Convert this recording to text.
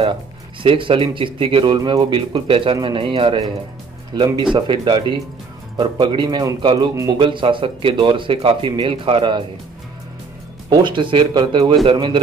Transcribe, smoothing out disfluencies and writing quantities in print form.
शेख सलीम चिश्ती के रोल में वो बिल्कुल पहचान में नहीं आ रहे हैं। लंबी सफ़ेद दाढ़ी और पगड़ी में उनका लुक मुगल शासक के दौर से काफ़ी मेल खा रहा है। पोस्ट शेयर करते हुए धर्मेंद्र।